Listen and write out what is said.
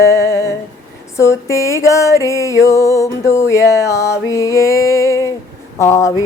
சுத்திகரியும் தூய ஆவியே, ஆவி.